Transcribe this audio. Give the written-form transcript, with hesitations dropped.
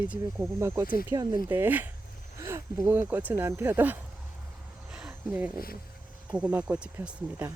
이 집에 고구마 꽃은 피었는데 무궁화 꽃은 안 펴도 네, 고구마 꽃이 폈습니다.